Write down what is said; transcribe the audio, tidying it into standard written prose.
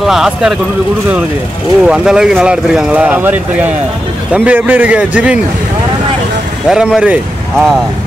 ஆஸ்காரை கொண்டு போய் கொடுக்க உனக்கு. ஓ, அந்த அளவுக்கு நல்லா எடுத்திருக்காங்களா? மாதிரி எடுத்திருக்காங்க. தம்பி எப்படி இருக்கு ஜிபின்? வேற மாதிரி. ஆ.